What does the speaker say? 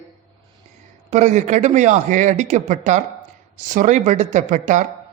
பிறகு கடுமையாக அடிக்கப்பட்டார், சிறைப்படுத்தப்பட்டார்.